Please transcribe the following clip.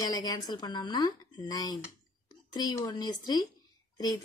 Cancel பண்ணோம்னா 9. 3 1 is 3, 3.